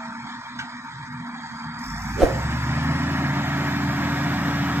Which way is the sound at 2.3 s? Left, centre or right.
Right.